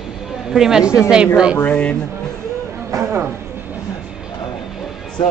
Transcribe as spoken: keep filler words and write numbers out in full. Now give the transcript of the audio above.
Pretty much the same Maybe in your place. brain. Uh, so.